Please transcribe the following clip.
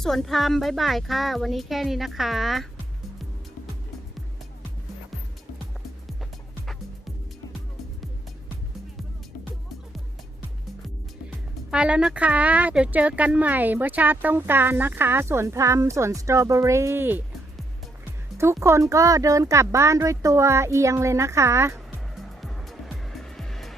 สวนพลัม bye bye ค่ะ วันนี้แค่นี้นะคะ ไปแล้วนะคะ เดี๋ยวเจอกันใหม่เมื่อชาติต้องการนะคะสวนพลัมสวนสตรอเบอรี่ ทุกคนก็เดินกลับบ้านด้วยตัวเอียงเลยนะคะ